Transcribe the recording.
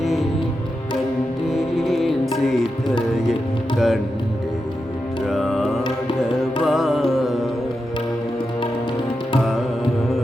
கண்டேன் சீதையை கண்டேன் ராகவா.